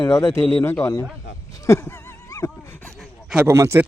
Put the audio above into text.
เราได้เทเลนไว้ก่อนไง ให้ประมาณเซ็ต